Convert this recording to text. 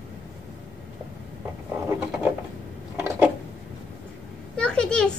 Look at this.